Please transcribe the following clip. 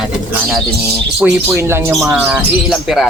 Saka natin hipu-hipuin lang yung mga iilang piraso.